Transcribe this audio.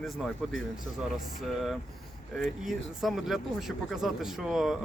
Не знаю, подивимося зараз. І саме для того, щоб показати, що.